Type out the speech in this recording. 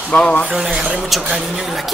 Va, va, va. Pero le agarré mucho cariño y la